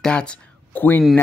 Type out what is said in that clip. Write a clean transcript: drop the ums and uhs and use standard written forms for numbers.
That Queen.